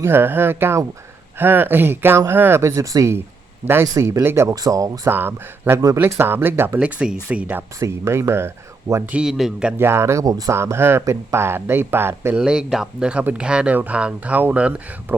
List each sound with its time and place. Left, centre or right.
0.0 s speech: right
3.7 s speech: right
4.5 s speech: right
5.0 s speech: right
6.7 s speech: centre
7.8 s speech: right
9.1 s speech: centre
9.7 s speech: right
10.5 s speech: right
12.4 s speech: centre